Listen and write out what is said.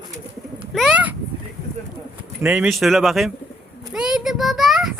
Ne? Neymiş söyle bakayım. Neydi baba?